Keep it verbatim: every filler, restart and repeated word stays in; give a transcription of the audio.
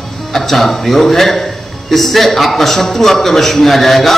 अच्छा प्रयोग है। इससे आपका शत्रु आपके वश में आ जाएगा।